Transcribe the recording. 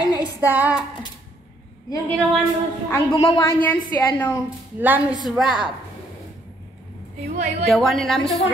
Na isda. Yung ginawa niyo. Ang gumawa niyan si ano, Lamis Rap. Gawa ni Lamis.